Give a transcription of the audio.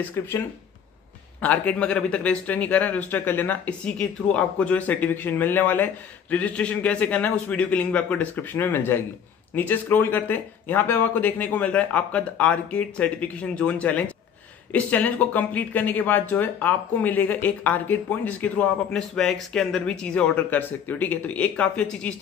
Description. Arcade में अगर अभी तक रजिस्टर नहीं करा, रजिस्टर कर लेना। इसी के थ्रू आपको जो है सर्टिफिकेशन मिलने वाला है। रजिस्ट्रेशन कैसे करना है उस वीडियो की लिंक भी आपको डिस्क्रिप्शन में मिल जाएगी। नीचे स्क्रॉल करते हैं, यहाँ पे आपको देखने को मिल रहा है आपका arcade certification zone challenge. इस चैलेंज को कंप्लीट करने के बाद जो है आपको मिलेगा एक आर्केड पॉइंट, जिसके थ्रू आप अपने स्वैग्स के अंदर भी चीजें ऑर्डर कर सकते हो, ठीक है। तो एक काफी अच्छी चीज।